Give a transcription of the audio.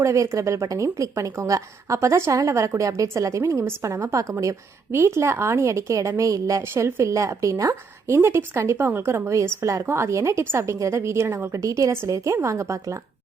கூடவே இருக்கிற பெல் பட்டனையும் கிளிக் பண்ணிக்கோங்க. அப்போ தான் சேனலில் வரக்கூடிய அப்டேட்ஸ் எல்லாத்தையுமே நீங்கள் மிஸ் பண்ணாமல் பார்க்க முடியும். வீட்டில் ஆணி அடிக்க இடமே இல்லை, ஷெல்ஃப் இல்லை அப்படின்னா இந்த டிப்ஸ் கண்டிப்பாக உங்களுக்கு ரொம்பவே யூஸ்ஃபுல்லாக இருக்கும். அது என்ன டிப்ஸ் அப்படிங்கிறத வீடியோவில் நான் உங்களுக்கு டீட்டெயிலாக சொல்லியிருக்கேன். வாங்க பார்க்கலாம்.